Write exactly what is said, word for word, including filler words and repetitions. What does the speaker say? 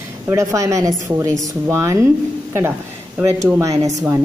ഇവിടെ five minus four is one കണ്ടോ ഇവിടെ to minus one.